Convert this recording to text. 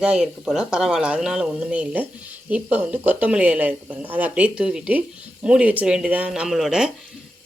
இதாக இருக்குது போல், பரவாயில்ல, அதனால் ஒன்றுமே இல்லை. இப்போ வந்து கொத்தமல்லி இலை இருக்குது பாருங்கள், அதை அப்படியே தூவிட்டு மூடி வச்சிட வேண்டியதான். நம்மளோட.